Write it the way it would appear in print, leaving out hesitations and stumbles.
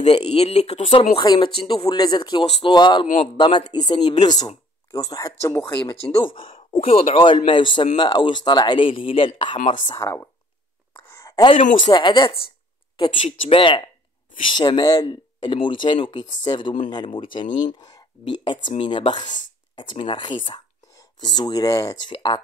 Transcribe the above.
الغذائية اللي كتوصل مخيمات تندوف، ولا زاد كيوصلوها المنظمات الإنسانية بنفسهم، كيوصلوا حتى مخيمات تندوف وكيوضعوها ما يسمى أو يصطلح عليه الهلال الأحمر الصحراوي. هذه المساعدات كتمشي تباع في الشمال الموريتاني وكيتستافدوا منها الموريتانيين بأثمنة بخس، أثمنة رخيصة في الزويرات، في.